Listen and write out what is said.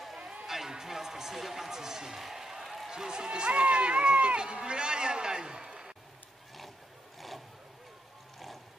Allez, pour l'instant, c'est bien parti. Qui essaie de se recaler du côté du boulet. Aïe, aïe, aïe.